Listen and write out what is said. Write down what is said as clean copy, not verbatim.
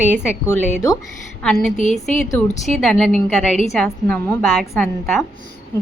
Space ఎక్కువ లేదు. అన్నీ తీసి తుడిచి దానిని ఇంకా రెడీ చేస్తున్నాము బ్యాగ్స్ అంతా.